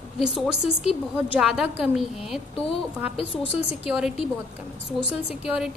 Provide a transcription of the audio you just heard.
Resources की बहुत ज़्यादा कमी है तो वहाँ पे सोशल सिक्योरिटी बहुत कम है। Social security.